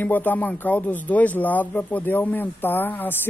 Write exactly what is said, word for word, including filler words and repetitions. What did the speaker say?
Botar mancal dos dois lados para poder aumentar a